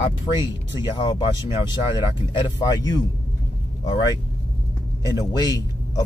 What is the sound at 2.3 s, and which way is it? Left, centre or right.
Speech, centre.